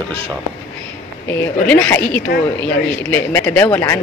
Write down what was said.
الشعر. قول لنا حقيقة يعني ما تداول عنه.